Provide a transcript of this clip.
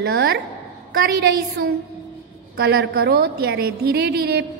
Colour કરી દઈશું. Colour કરો ત્યારે ધીરે ધીરે.